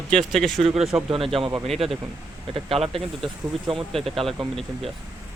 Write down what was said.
Dress থেকে শুরু করে সব ধরনের জামা পাবেন। এটা দেখুন, এটা কালারটা কিন্তু জাস্ট খুবই চমৎকার একটা কালার কম্বিনেশন দিয়ে আছে।